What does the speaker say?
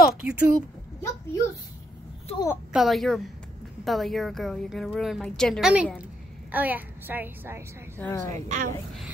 Suck, YouTube. Yup, you suck. Bella, you're a girl. You're gonna ruin my gender again. Oh yeah, sorry. Ow.